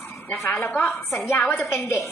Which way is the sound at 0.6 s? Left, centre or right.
Left.